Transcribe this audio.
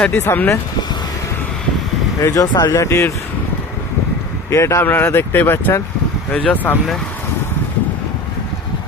সামনে এই যে শালঝাটির এটা আপনারা দেখতেই পাচ্ছেন, এই যে সামনে।